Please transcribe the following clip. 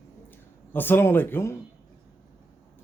আসসালামু আলাইকুম।